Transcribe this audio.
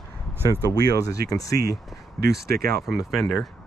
Since the wheels, as you can see, do stick out from the fender.